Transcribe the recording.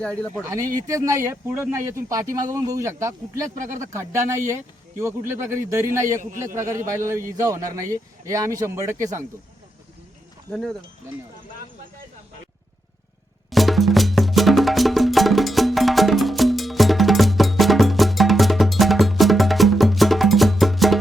गाडीला पडत. आणि इथेच नाहीये, पुढेच नाहीये, तुम्ही पाठीमागं पण बघू शकता, कुठल्याच प्रकारचा खड्डा नाहीये किंवा कुठल्याच प्रकारची दरी नाहीये, कुठल्याच प्रकारची बैलाला इजा होणार नाहीये, हे आम्ही 100% सांगतो. धन्यवाद दादा. धन्यवाद.